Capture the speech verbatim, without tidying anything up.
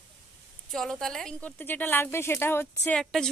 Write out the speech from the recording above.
চলো তাহলে শপিং করতে যেটা লাগবে সেটা হচ্ছে একটা।